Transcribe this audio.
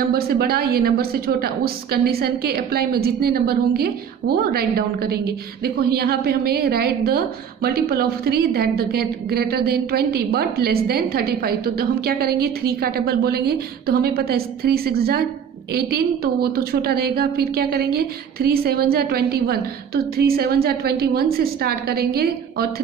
Number से बड़ा, ये नंबर से छोटा, उस कंडीशन के अप्लाई में जितने नंबर होंगे वो राइट डाउन करेंगे। देखो यहाँ पे हमें write the multiple of 3 that the greater than 20 but less than 35। तो हम क्या करेंगे, 3 का टेबल बोलेंगे, तो हमें पता है 3 6 जा 18, तो वो तो छोटा रहेगा। फिर क्या करेंगे, 3 7 जा 21, तो 3 7 जा 21 से स्टार्ट करेंगे और।